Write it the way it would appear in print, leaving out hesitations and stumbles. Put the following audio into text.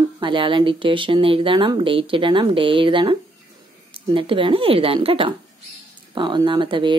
Malayalam dictation എഴുതണം, date ഇടണം, day എഴുതണം, എന്നിട്ട് വേണം എഴുതാൻ കേട്ടോ. അപ്പോൾ ഒന്നാമത്തെ വേർഡ്.